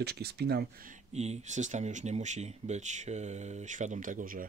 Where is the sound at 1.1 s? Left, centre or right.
Right.